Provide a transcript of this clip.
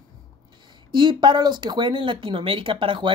Y para los que jueguen en Latinoamérica, para jugar